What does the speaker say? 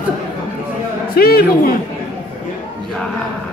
Sí, pues. Ya.